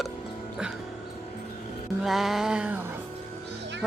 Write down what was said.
ถึงแล้ว